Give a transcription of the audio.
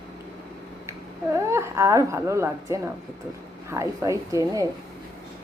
আর ভালো লাগছে না ভেতর হাই ফাই টেনে।